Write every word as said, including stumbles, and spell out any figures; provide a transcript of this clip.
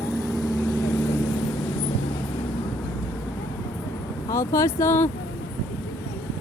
Alparslan.